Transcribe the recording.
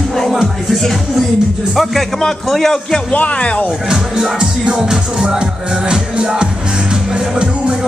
Okay, come on, Cleo, get wild.